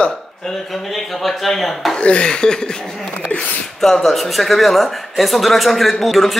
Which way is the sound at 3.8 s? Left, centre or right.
Centre.